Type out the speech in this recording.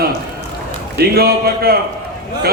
ఇంకో పక్క.